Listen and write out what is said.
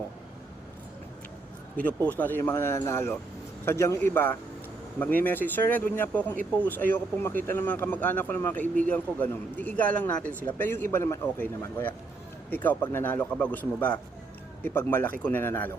Pinopost natin yung mga nananalo. Sadyang yung iba, magme-message, "Sir Red, huwag niya po akong i-post. Ayoko pong makita ng mga kamag-anak ko, ng mga kaibigan ko," ganun. Di igalang natin sila. Pero yung iba naman, okay naman. Kaya, ikaw, pag nanalo ka ba, gusto mo ba ipagmalaki ko na nanalo?